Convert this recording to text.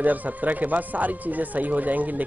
2017 के बाद सारी चीज़ें सही हो जाएंगी।